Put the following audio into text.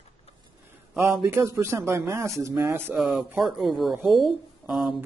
Because percent by mass is mass of part over a whole,